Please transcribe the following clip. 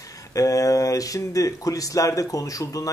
Şimdi kulislerde konuşulduğuna